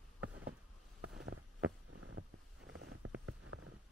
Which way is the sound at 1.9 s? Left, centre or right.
Right.